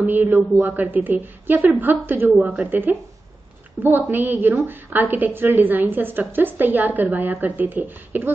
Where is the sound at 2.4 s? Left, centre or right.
Centre.